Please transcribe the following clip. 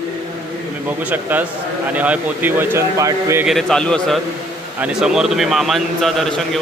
तुम्ही बघू शकतास. आणि हय पोथी वचन पाठ वगैरे चालू असत आणि समोर तुम्ही मामांचा दर्शन घेऊ.